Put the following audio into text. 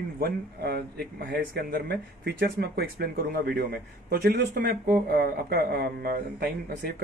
One एक है इसके अंदर में। फीचर्स मैं आपको एक्सप्लेन करूंगा वीडियो में। तो चलिए दोस्तों, मैं आपको आपका टाइम सेव।